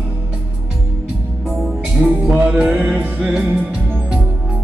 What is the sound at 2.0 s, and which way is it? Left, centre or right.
Music, right.